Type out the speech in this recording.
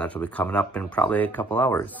That will be coming up in probably a couple hours.